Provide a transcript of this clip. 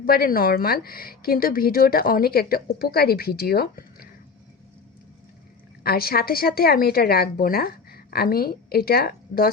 একবারে নর্মাল, কিন্তু ভিডিওটা অনেক একটা উপকারী ভিডিও। আর সাথে সাথে আমি এটা রাখবো না, আমি এটা 10